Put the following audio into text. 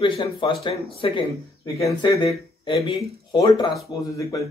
Equation first and second, we can say that AB whole transpose is equal.